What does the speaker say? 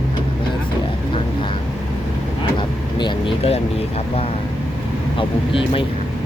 ไม่ให้เสียข้างทาง นะครับอย่างนี้ก็ยังดีครับว่า เอาบุกี้ไม่หัก